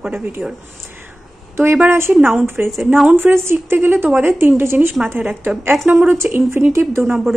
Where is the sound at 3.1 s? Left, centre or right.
Right.